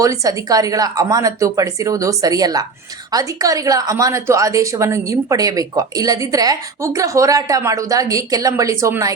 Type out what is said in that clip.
Police ಅಧಿಕಾರಿಗಳ ಅಮಾನತು ಪಡಿಸಿರುವುದು ಸರಿಯಲ್ಲ. ಅಧಿಕಾರಿಗಳ ಅಮಾನತು ಆದೇಶವನ್ನು ಹಿಂಪಡೆಯಬೇಕು. ಇಲ್ಲದಿದ್ದರೆ ಉಗ್ರ ಹೋರಾಟ ಮಾಡುವುದಾಗಿ ಕೆಲ್ಲಂಬಳ್ಳಿ ಸೋಮನಾಯಕ್.